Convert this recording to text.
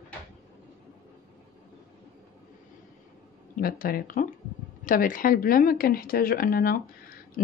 بهذه الطريقة. بطبيعة الحال بلا ما كنحتاجو اننا.